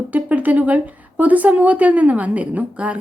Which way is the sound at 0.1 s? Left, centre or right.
Right.